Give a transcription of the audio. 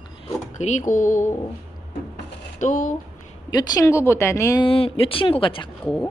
그리고 또 요 친구보다는 요 친구가 작고.